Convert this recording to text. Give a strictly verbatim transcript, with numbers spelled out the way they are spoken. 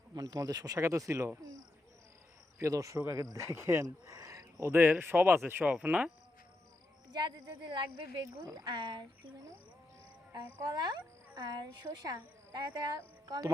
মানে তোমাদের শসা খেতে ছিল। প্রিয় দর্শক, আগে দেখেন ওদের সব আছে, সব না? যাদের যাদের লাগবে বেগুন আর কি যেন কলা আর শসা, তারা তারা।